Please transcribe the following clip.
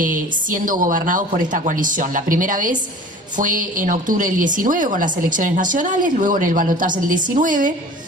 Siendo gobernados por esta coalición. La primera vez fue en octubre del 19 con las elecciones nacionales, luego en el balotaje del 19.